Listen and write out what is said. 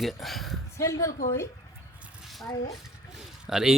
Sandal কই পায়ে? আর এই।